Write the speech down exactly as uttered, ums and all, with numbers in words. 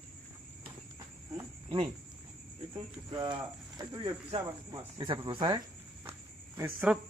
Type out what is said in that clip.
Hmm? Ini. Itu juga itu ya bisa Mas, Mas. Ini saya bonsai. Ini serut.